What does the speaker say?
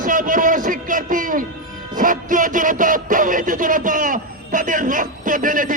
পড়ুয়া শিক্ষার্থী, ছাত্র জনতা, তৌহিদি জনতা তাদের রক্ত ঢেলে।